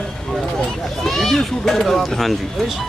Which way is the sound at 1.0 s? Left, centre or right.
Centre.